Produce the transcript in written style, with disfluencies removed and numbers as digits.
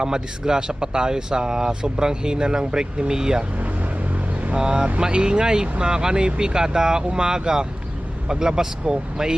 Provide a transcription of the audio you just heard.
Madisgrasya pa tayo sa sobrang hina ng brake ni Mia. At maingay mga kanoypi kada umaga paglabas ko, maingay.